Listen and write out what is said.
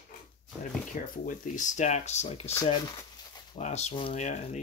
Gotta be careful with these stacks, like I said. Last one, yeah, and